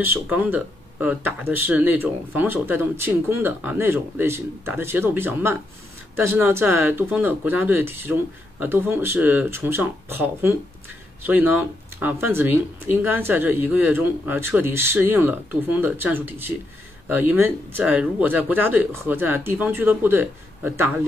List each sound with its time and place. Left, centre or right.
0.0 s speech: centre